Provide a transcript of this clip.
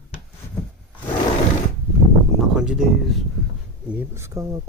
こんな感じです。見えますか？